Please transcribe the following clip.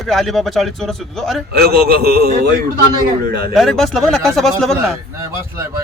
Alibaba 40 चोरच होतो तो. अरे. अयो, गो, गो, हो, हो, डायरेक्ट बसला बघ ना, कसा बसला बघ ना. नाही बसलाय.